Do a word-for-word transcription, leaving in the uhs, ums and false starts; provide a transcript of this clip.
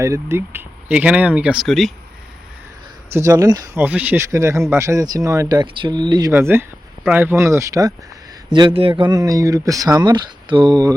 বাইরের দিক, এখানে আমি কাজ করি। তো চলেন, অফিস শেষ করে এখন বাসায় যাচ্ছি। নয়টা একচল্লিশ বাজে, প্রায় পৌনে দশটা। যেহেতু এখন ইউরোপে সামার, তো।